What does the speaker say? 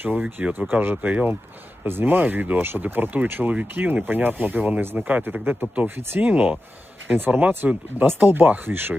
Чоловіки, от ви кажете, я вам знімаю відео, що депортують чоловіків, непонятно, де вони зникають і так далі. Тобто офіційно інформацію на столбах вішають.